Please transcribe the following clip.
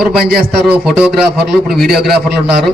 ఎవరు పనిచేస్తారు? ఫోటోగ్రాఫర్లు, ఇప్పుడు వీడియోగ్రాఫర్లు ఉన్నారు.